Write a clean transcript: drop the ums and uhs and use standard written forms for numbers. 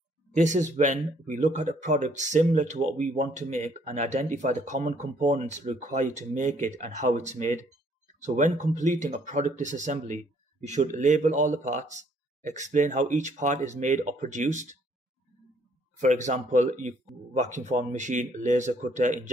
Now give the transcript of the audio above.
This is when we look at a product similar to what we want to make and identify the common components required to make it and how it's made. So when completing a product disassembly, you should label all the parts, explain how each part is made or produced. For example, you vacuum forming machine, laser cutter,